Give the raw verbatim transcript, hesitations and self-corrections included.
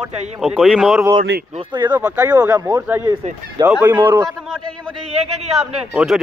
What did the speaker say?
और कोई मोर वोर नहीं दोस्तों, ये तो पक्का ही होगा, मोर चाहिए इसे। जाओ कोई मोर वोर। मोर चाहिए मुझे, ये क्या किया आपने? और जो।